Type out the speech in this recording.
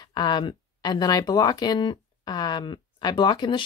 And then I block in the